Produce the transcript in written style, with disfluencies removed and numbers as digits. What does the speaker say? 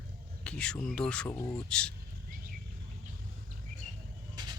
কি সুন্দর সবুজ।